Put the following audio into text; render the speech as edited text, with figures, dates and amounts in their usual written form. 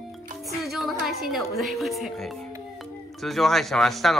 通常の配信ではございません。はい。通常配信は明日の。